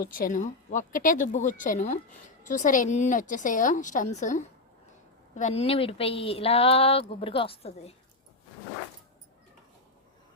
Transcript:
గుచ్చాను, ఒక్కటే దుబ్బు గుచ్చాను. చూసారు ఎన్ని వచ్చేసాయో స్టమ్స్. ఇవన్నీ విడిపోయి ఇలా గుబురుగా వస్తుంది.